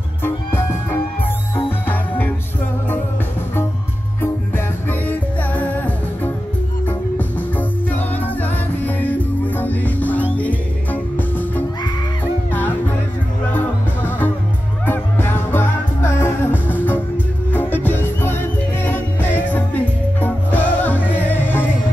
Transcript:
I have swore that with time, no time you will leave my name. I was wrong, now I found just one thing makes it be okay.